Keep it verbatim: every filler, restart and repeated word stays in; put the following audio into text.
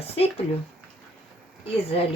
Сиплю і залью.